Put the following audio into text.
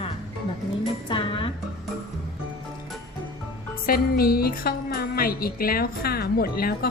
แบบนี้นะจ๊ะ เส้นนี้เข้ามาใหม่อีกแล้วค่ะ หมดแล้วก็